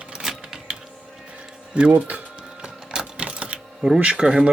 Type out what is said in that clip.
І от ручка генератора.